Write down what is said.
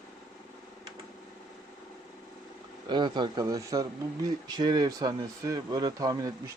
Evet arkadaşlar, bu bir şehir efsanesi. Böyle tahmin etmiş.